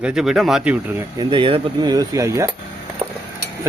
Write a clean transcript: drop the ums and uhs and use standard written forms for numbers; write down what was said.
Clutch பிளேட்டை மாற்றி விட்டுருங்க. எதை பற்றியுமே யோசிக்காதீங்க.